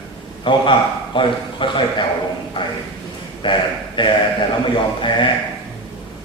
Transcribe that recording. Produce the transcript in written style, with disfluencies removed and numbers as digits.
เขาก็ค่อยค่อยๆแผ่วลงไป แต่เราไม่ยอมแพ้